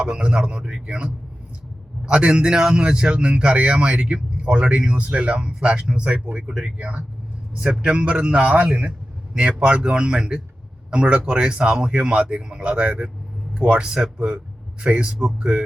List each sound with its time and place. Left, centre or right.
0.0 s speech: centre
2.0 s speech: centre
9.6 s speech: centre